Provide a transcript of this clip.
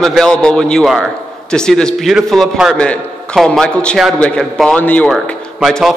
Available when you are. To see this beautiful apartment, call Michael Chadwick at Bond, New York. My telephone